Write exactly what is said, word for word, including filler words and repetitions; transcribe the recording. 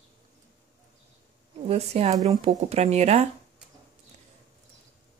Você abre um pouco pra mirar.